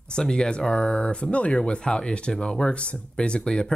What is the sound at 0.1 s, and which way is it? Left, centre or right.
Speech, centre.